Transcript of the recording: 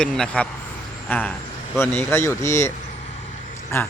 นะครับ ตัวนี้ก็อยู่ที่